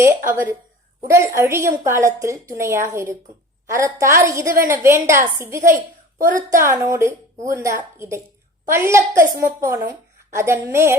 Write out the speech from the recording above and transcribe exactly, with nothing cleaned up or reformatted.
அவர் உடல் அழியும் காலத்தில் துணையாக இருக்கும். அறத்தாறு இதுவென வேண்டா சிவிகை பொறுத்தானோடு ஊர்ந்தார் இடை. பல்லக்கை சுமப்பவனும் அதன் மேல்.